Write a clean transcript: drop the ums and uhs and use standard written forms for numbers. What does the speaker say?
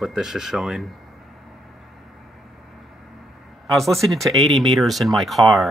What this is showing. I was listening to 80 meters in my car.